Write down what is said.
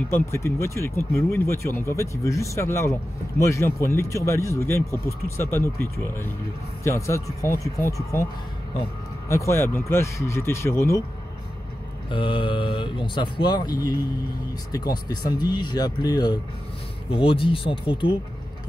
Pas me prêter une voiture, il compte me louer une voiture. Donc en fait, il veut juste faire de l'argent. Moi, je viens pour une lecture valise, le gars, il me propose toute sa panoplie, tu vois. Tiens, ça, tu prends, tu prends, tu prends. Non, incroyable. Donc là, j'étais chez Renault. Bon, ça foire. C'était quand? C'était samedi. J'ai appelé Rodi Centre Auto.